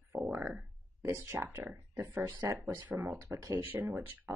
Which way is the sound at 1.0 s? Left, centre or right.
Right.